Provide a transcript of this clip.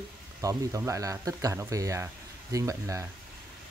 Tóm đi tóm lại là tất cả nó về sinh mệnh là.